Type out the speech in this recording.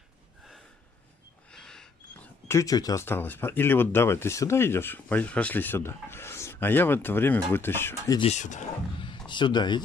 Чуть-чуть осталось. Или вот давай, ты сюда идешь? Пошли сюда. А я в это время вытащу. Иди сюда. Сюда иди.